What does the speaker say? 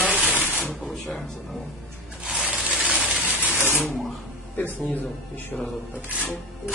Мы получаем с одним махом. Теперь снизу еще разок так.